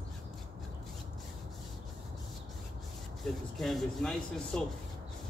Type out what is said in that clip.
Get this canvas nice and soaked.